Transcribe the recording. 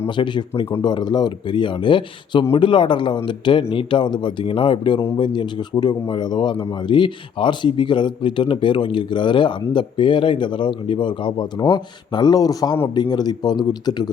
நம்ம side shift பண்ணி கொண்டு வரதுல ஒரு பெரிய ஆள். ஸோ மிடில் ஆர்டரில் வந்துட்டு நீட்டாக வந்து பார்த்தீங்கன்னா எப்படி ஒரு மும்பை இந்தியன்ஸுக்கு சூரியகுமார் யாதவோ அந்த மாதிரி ஆர்சிபிக்கு ரஜத் படிட்டர்னு பேர் வாங்கியிருக்கிறாரு. அந்த பேரை இந்த தடவை கண்டிப்பாக அவர் காப்பாற்றணும். நல்ல ஒரு ஃபார்ம் அப்படிங்கிறது இப்போ வந்து கொடுத்துட்டு.